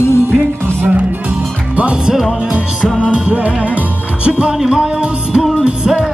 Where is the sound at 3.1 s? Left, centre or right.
Right.